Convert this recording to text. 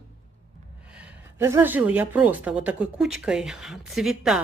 Разложила я просто вот такой кучкой цвета.